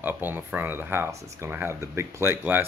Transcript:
Up on the front of the house. It's going to have the big plate glass.